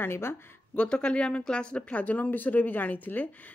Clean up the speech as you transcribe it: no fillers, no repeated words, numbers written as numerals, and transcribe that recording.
ଜାଣିବା। ଗତକାଲି ଆମେ କ୍ଲାସ୍ରେ ଫ୍ଲାଜେଲମ୍ ବିଷୟରେ ବି ଜାଣିଥିଲେ।